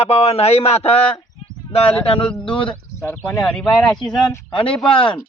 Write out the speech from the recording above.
પાવા નહીં માથા 10 લીટરનું દૂધ. સરપંચે હરીફાઈ રાખી છે ને? અને પણ.